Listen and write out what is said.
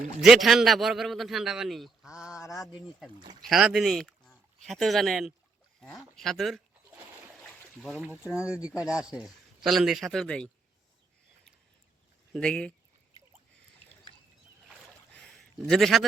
যে ঠান্ডা, বরফের মতন ঠান্ডা পানি। সারাদিনই থাকবে। সারাদিনই। সাঁতার জানেন? হ্যাঁ। সাঁতার? ব্রহ্মপুত্র নদী কয়টা আছে? চলেন দেখি, সাঁতার দেই দেখি যদি সাঁতার।